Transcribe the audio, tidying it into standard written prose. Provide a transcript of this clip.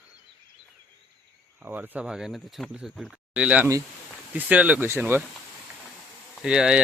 हा वरचा भाग आहे ना, त्याच्यामुळे सगळीकडे आम्ही तिसऱ्या लोकेशनवर. हे आहे.